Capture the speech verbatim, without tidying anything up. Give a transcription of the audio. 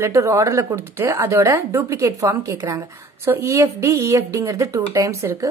ஒரு ஆர்டர்ல கொடுத்துட்டு அதோட டூப்ளிகேட் ஃபார்ம் கேட்குறாங்க. ஸோ இஎஃப்டி இஎஃப்டிங்கிறது டூ டைம்ஸ் இருக்கு.